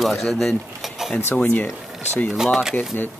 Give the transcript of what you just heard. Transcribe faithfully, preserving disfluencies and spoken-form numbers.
Locks, and then, and so when you so you lock it and it.